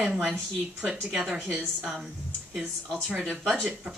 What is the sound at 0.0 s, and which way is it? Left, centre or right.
A woman's voice, centre.